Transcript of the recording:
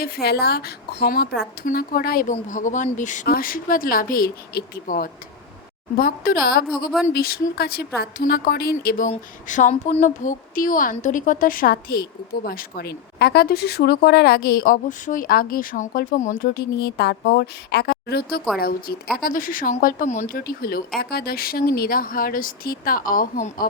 ফেলা, ক্ষমা প্রার্থনা করা এবং ভগবান বিষ্ণু আশীর্বাদ লাভের একটি পথ। ভক্তরা ভগবান বিষ্ণুর কাছে প্রার্থনা করেন এবং সম্পূর্ণ ভক্তি ও আন্তরিকতার সাথে উপবাস করেন। একাদশী শুরু করার আগে অবশ্যই আগে সংকল্প মন্ত্রটি নিয়ে তারপর ব্রত করা উচিত। একাদশী সংকল্প মন্ত্রটি হল একাদশং নিরাহার স্থিতা অহম।